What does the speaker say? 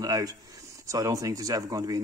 Out. So I don't think there's ever going to be.